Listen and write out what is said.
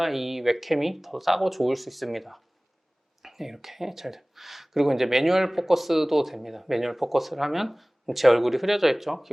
이 웹캠이 더 싸고 좋을 수 있습니다. 네, 이렇게 잘 돼요. 그리고 이제 매뉴얼 포커스도 됩니다. 매뉴얼 포커스를 하면 제 얼굴이 흐려져 있죠.